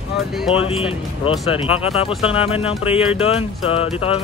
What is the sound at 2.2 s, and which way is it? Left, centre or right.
Speech, centre.